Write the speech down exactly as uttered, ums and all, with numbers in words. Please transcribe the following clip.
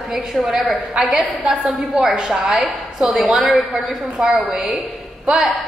Picture, whatever. I guess that some people are shy, so they want to record me from far away. But.